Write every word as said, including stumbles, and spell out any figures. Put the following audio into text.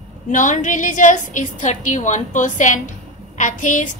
Non-religious is thirty-one percent, atheist.